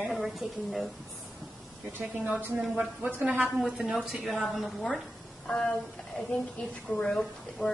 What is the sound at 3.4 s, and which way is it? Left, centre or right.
A woman's voice, centre.